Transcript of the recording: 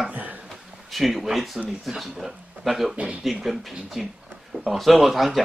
去维持你自己的那个稳定跟平静。哦，所以我常讲。